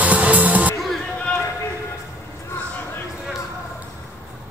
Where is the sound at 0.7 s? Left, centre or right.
Centre.